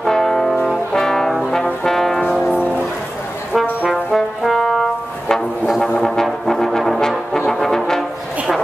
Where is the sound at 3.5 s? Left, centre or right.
Centre.